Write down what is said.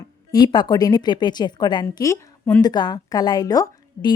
ఈ పకోడీని ప్రిపేర్ చేసుకోవడానికి ముందుగా కళాయిలో డీప్